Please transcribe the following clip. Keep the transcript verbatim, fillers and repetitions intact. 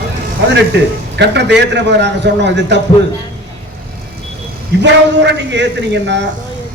பதினெட்டு கட்டணத்தை ஏத்துன போது நாங்க சொன்னோம், இது தப்பு. இவ்வளவு தூரம் நீங்க ஏத்துனீங்கன்னா.